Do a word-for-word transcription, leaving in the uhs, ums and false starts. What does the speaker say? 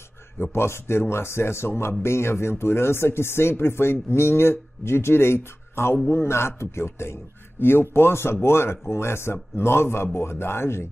Eu posso ter um acesso a uma bem-aventurança que sempre foi minha de direito, algo nato que eu tenho. E eu posso agora, com essa nova abordagem,